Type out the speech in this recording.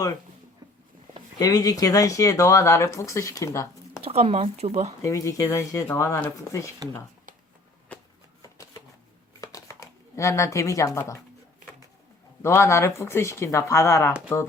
데미지 계산 시에 너와 나를 복수시킨다. 잠깐만, 줘봐. 데미지 계산 시에 너와 나를 복수시킨다. 그러니까 난 데미지 안 받아. 너와 나를 복수시킨다. 받아라. 너.